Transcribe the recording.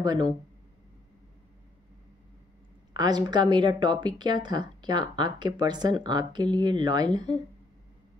बनो। आज का मेरा टॉपिक क्या था? क्या आपके पर्सन आपके लिए लॉयल हैं?